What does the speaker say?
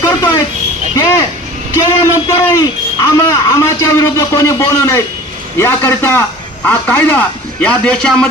करतोय ते केल्यानंतरही आम्हाच्या विरुद्ध कोणी बोलू नये, याकरिता हा कायदा या देशामध्ये.